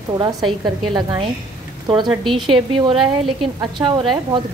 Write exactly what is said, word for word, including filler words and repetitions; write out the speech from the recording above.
थोड़ा सही करके लगाएं। थोड़ा सा डी शेप भी हो रहा है लेकिन अच्छा हो रहा है, बहुत।